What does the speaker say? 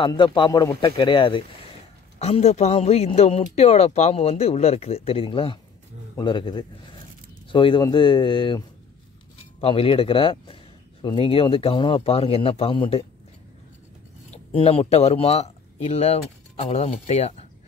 அந்த பாம்போட முட்டை கிடையாது. அந்த பாம்பு இந்த முட்டையோட பாம்பு வந்து உள்ளே இருக்குது, தெரியுதுங்களா? உள்ளே இருக்குது. ஸோ இது வந்து பாம்பு வெளியே எடுக்கிறேன். ஸோ நீங்களே வந்து கவனமாக பாருங்கள் என்ன பாம்புன்ட்டு. இன்னும் முட்டை வருமா இல்லை அவ்வளோதான் முட்டையா?